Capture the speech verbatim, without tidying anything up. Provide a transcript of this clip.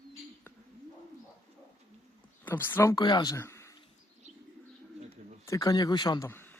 To pstrą kojarzę. Tylko niech usiądą.